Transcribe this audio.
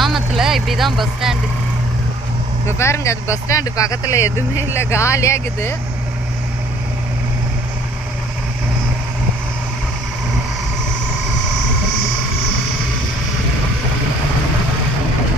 கிராமத்தில் இப்படி தான் பஸ் ஸ்டாண்டு. இப்போ பாருங்க, அது பஸ் ஸ்டாண்டு பக்கத்தில் எதுவுமே இல்லை, காலியாக இருக்குது.